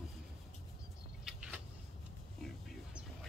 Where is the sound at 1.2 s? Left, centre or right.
Centre.